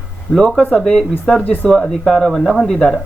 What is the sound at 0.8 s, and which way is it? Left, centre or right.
Speech, centre.